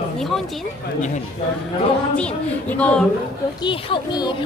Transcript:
日本人? 日本人。 진 이거 여기 help me.